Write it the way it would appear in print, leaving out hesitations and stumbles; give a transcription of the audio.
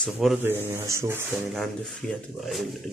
برضه يعني هشوف يعني ال hand free هتبقى إيه.